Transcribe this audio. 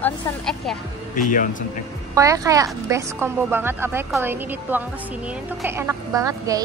Onsen egg ya? Iya, onsen egg. Pokoknya kayak best combo banget, apalagi kalau ini dituang ke sini, ini tuh kayak enak banget guys.